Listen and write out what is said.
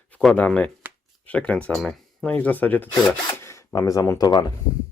Wkładamy, przekręcamy. No i w zasadzie to tyle. Mamy zamontowane.